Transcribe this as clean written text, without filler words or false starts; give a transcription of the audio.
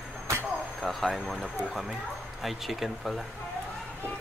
Kakain muna po kami. Ay, chicken pala.